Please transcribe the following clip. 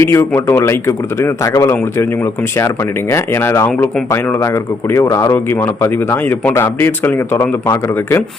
வீடியோவுக்கு மட்டும் ஒரு லைக் கொடுத்துட்டு இந்த தகவலை உங்களுக்கு தெரிஞ்சவங்களுக்கும் ஷேர் பண்ணிடுங்க. ஏன்னா இது அவங்களுக்கும் பயனுள்ளதாக இருக்கக்கூடிய ஒரு ஆரோக்கியமான பதிவு தான். இது போன்ற அப்டேட்ஸ்கள் நீங்கள் தொடர்ந்து பார்க்குறதுக்கு.